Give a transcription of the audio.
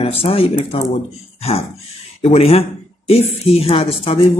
نفسها، يبقى نختار would have. يقول إيه؟ If he had studied.